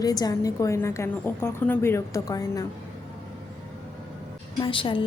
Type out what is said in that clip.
Journey করি না কেন, ও কখনো বিরক্ত করে না। মাশাআল্লাহ।